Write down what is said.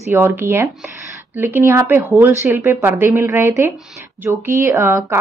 और की है। लेकिन यहाँ पे होल सेल पे पर्दे मिल रहे थे जो कि